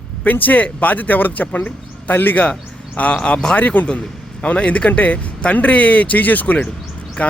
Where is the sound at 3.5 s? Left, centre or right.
Left.